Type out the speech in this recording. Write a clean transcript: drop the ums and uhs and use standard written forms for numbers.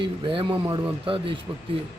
ವ್ಯಾಯಾಮ ಮಾಡುವಂಥ ದೇಶಭಕ್ತಿ.